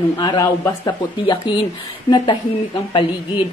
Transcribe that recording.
Araw, basta po tiyakin na tahimik ang paligid.